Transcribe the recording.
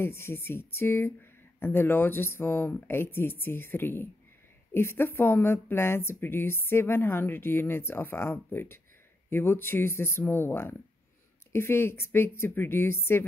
ATC2, and the largest farm, ATC3. If the farmer plans to produce 700 units of output, he will choose the small one. If he expects to produce